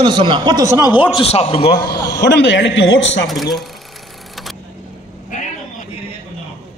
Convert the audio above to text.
சொன்னா, ஒருத்தர் சொன்னா ஓட்ஸ் சாப்பிடுங்க, உடம்பு இளைக்கும், ஓட்ஸ் சாப்பிடுங்க.